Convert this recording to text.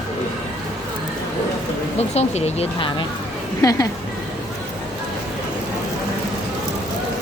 เบิ่งส่งสิได้ยืนหาไหม